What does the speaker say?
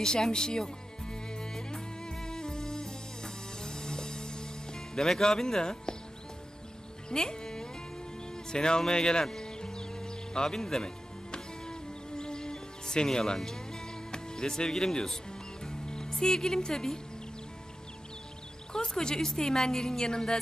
Değişen bir şey yok. Demek abin de ha? Ne? Seni almaya gelen. Abin de demek. Seni yalancı. Bir de sevgilim diyorsun. Sevgilim tabii. Koskoca üsteğmenlerin yanında.